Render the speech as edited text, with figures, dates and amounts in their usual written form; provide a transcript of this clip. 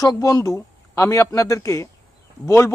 দর্শক বন্ধু, আমি আপনাদেরকে বলবো।